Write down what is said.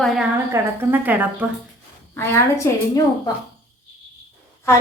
ഒരാൾ കിടക്കുന്ന കിടപ്പ്, അയാൾ ചെരിഞ്ഞു ഇപ്പം.